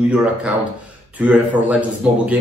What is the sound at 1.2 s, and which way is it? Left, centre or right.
A man's voice, centre.